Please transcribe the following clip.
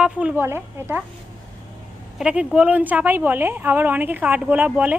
ফুল বলে এটা, এটাকে গোলন চাপাই বলে, আবার অনেকে কাঠগোলাপ বলে।